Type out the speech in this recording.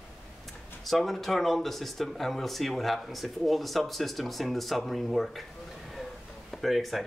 So I'm going to turn on the system and we'll see what happens if all the subsystems in the submarine work. Very exciting.